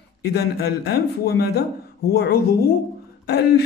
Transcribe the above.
إذا الأنف هو ماذا؟ هو عضو.